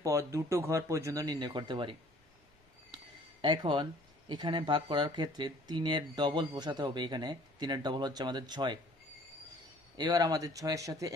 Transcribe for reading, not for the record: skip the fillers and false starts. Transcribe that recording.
পর দুটো ঘর পর্যন্ত নির্ণয় করতে পারি। এখন এখানে ভাগ করার ক্ষেত্রে 3-এর ডবল বসাতে হবে। এখানে 3-এর ডবল হচ্ছে আমাদের 6। এবার আমাদের 6-এর সাথে।